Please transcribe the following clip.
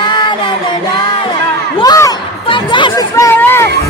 Wow! Fantastic, baby!